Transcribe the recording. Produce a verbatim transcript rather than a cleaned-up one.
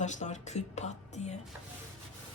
Arkadaşlar, küt pat diye.